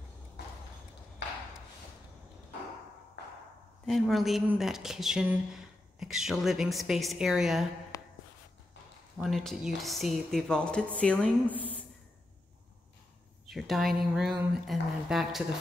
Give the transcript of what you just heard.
And we're leaving that kitchen extra living space area. Wanted you to see the vaulted ceilings, your dining room, and then back to the